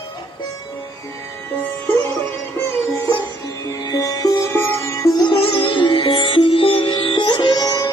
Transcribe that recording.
(no speech)